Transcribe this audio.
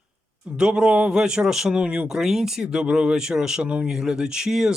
Доброго вечора, шановні українці, доброго вечора, шановні глядачі.